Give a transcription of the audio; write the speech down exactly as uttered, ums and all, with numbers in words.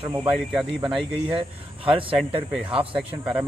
Mobile इत्यादि बनाई गई है। हर सेंटर पे half section para.